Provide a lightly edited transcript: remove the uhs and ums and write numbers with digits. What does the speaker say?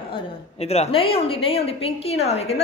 آ جا۔ ادھر آ۔ نہیں آؤندی، نہیں آؤندی، پنکی نہ آوے کہندا۔